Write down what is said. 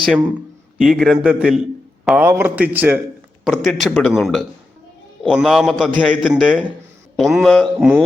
ഈ ഗ്രന്ഥത്തിൽ ആവർത്തിച്ച് പ്രത്യക്ഷപ്പെടുന്നുണ്ട്. ഒന്നാമത്തെ അധ്യായത്തിന്റെ 1, 3.